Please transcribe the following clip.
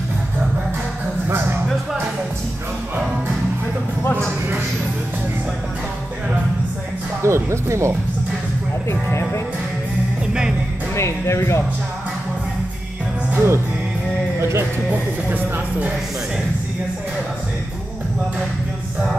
No squat. Dude, where's Primo? I think camping. In Maine. In Maine, there we go. Dude, I drank 2 buckets of testosterone tonight.